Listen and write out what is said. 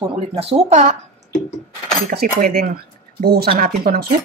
Ulit na suka. Hindi kasi pwedeng buhusan natin to ng suka.